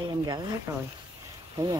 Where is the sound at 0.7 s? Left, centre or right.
Centre.